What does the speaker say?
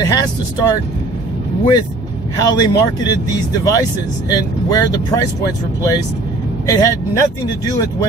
It has to start with how they marketed these devices and where the price points were placed. It had nothing to do with